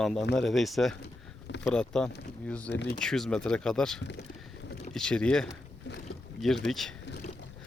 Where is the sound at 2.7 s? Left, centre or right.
Left.